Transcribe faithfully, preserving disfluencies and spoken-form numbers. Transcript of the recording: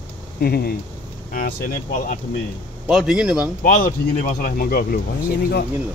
A C-ne pol ademe. Pol dingin ya, Bang? Pol dingin, Bang Soleh, monggo lho. Ini kok. Dingin.